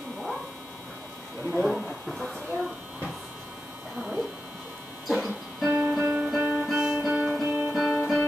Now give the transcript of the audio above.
More? It's up to you. Really?